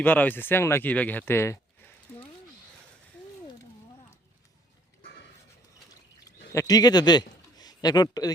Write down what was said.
বাড়া হয়েছে স্যাং নাকি ব্যাগ হাতে? ঠিক আছে দে একটু।